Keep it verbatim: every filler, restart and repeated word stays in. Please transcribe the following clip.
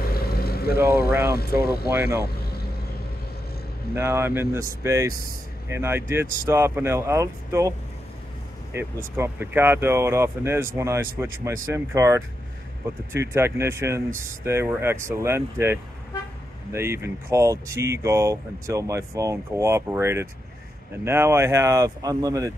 Good all around, todo bueno. Now I'm in this space, and I did stop in El Alto. It was complicado, it often is when I switch my SIM card, but the two technicians, they were excelente. And they even called Tigo until my phone cooperated. And now I have unlimited.